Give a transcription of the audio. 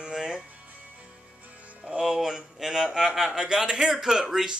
There. Oh, and I got a haircut recently.